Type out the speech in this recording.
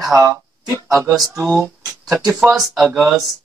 Ha 5th August to 31st August.